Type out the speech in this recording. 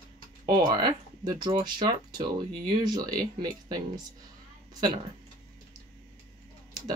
Or the draw sharp tool usually makes things thinner.